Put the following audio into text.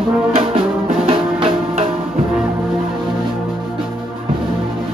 (no speech)